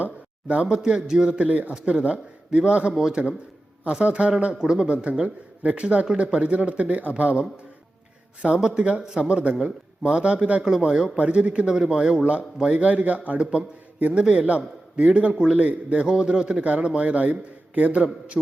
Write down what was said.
ദാമ്പത്യ ജീവിതത്തിലെ അസ്ഥിരത, വിവാഹമോചനം, അസാധാരണ കുടുംബ ബന്ധങ്ങൾ, രക്ഷിതാക്കളുടെ പരിചരണത്തിന്റെ അഭാവം, സാമ്പത്തിക സമ്മർദ്ദങ്ങൾ, മാതാപിതാക്കളുമായോ പരിചരിക്കുന്നവരുമായോ ഉള്ള വൈകാരിക അടുപ്പം എന്നിവയെല്ലാം വീടുകൾക്കുള്ളിലെ ദേഹോപദ്രവത്തിന് കാരണമായതായും കേന്ദ്രം.